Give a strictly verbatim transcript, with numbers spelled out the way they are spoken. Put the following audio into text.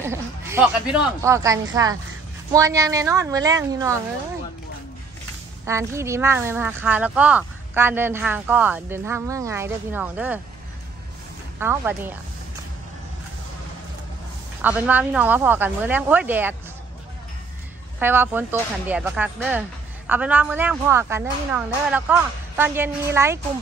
พ้อกันพี่น้อง พ้อกันค่ะ ม่วนอย่างแน่นอนมื้อแลงพี่น้องเอ้ย สถานที่ดีมากเลยนะคะ แล้วก็การเดินทางก็เดินทางเมือง่ายเด้อพี่น้องเด้อ เอาบัดนี้ เอาเป็นว่าพี่น้องว่าพ้อกันมื้อแลง โอ้ยแดด ใครว่าฝนตกหันแดดบักคักเด้อ เอาเป็นว่ามื้อแลงพ้อกันเด้อพี่น้องเด้อ แล้วก็ตอนเย็นมีไลฟ์กลุ่ม